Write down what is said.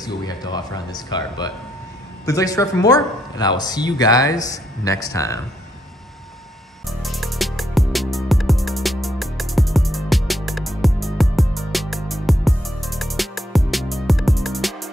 See what we have to offer on this car. But please like, subscribe for more, and I will see you guys next time.